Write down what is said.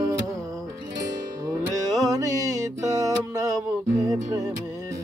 ভুলেও নিতাম না মুখে প্রেমের।